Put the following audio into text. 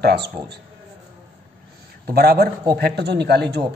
Transpose. तो बराबर cofactor जो निकाले, जो।